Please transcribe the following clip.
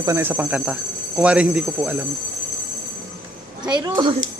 Pa na isa pang kanta. Kunwari hindi ko po alam. Jairus.